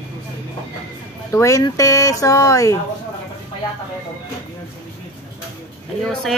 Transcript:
20, soy. Ayusin.